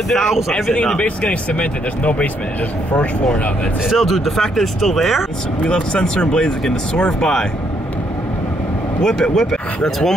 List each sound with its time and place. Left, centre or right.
0.9 s speech: left
3.9 s speech: centre
5.6 s speech: left
9.0 s speech: centre